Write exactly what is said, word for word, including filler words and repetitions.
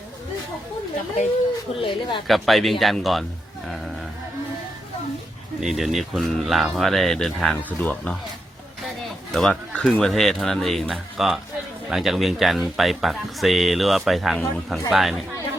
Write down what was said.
กลับไปคุณเลยหรือว่า กลับไปเวียงจันทร์ก่อนอ่า นี่เดี๋ยวนี้คนลาวเขาก็ได้เดินทางสะดวกเนาะ แต่ว่าครึ่งประเทศเท่านั้นเองนะ ก็หลังจากเวียงจันทร์ไปปักเซหรือว่าไปทางทางใต้เนี่ย